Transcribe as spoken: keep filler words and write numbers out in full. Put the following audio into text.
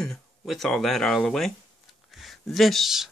With all that out of the way, this.